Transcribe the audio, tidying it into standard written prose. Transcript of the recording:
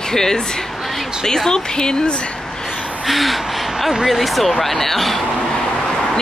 Because these little pins are really sore right now.